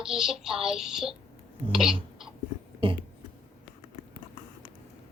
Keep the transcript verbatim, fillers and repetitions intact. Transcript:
이십사 에스. 음. 예.